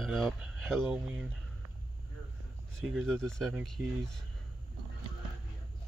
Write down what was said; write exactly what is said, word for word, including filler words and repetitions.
That up. Halloween. Secrets of the Seven Keys.